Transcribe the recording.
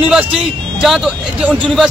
University जां तो university.